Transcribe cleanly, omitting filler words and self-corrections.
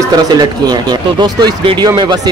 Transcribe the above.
इस तरह से लटकी हैं। तो दोस्तों इस वीडियो में बस।